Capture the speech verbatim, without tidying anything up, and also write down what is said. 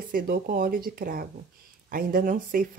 Com óleo de cravo. Ainda não sei.